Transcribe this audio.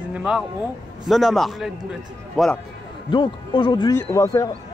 Neymar, on En a marre. Boulette, boulette. Voilà. Donc aujourd'hui, on va faire.